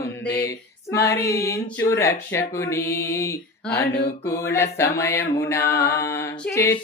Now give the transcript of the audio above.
ముందే స్మరించు రక్షకుని అనుకూల సమయమున.